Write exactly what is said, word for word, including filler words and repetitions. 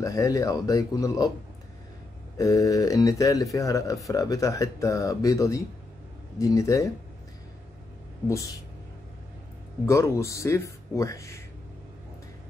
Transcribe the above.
الأهالي أو ده يكون الاب. آه، النتاية اللي فيها رق- في رقبتها حتة بيضة دي دي النتاية. بص، جرو الصيف وحش.